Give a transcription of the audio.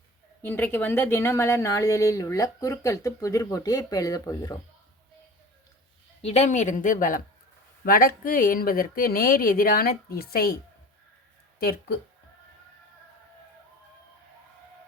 இன்றைக்கு வந்த தினமலர் நாளிதழில் உள்ள குறுக்கெழுத்து புதிர் போட்டியை இப்போ எழுதப் போகிறோம். இடமிருந்து வலம். வடக்கு என்பதற்கு நேர் எதிரான திசை தெற்கு.